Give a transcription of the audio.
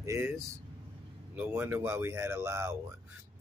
Is? No wonder why we had a loud one.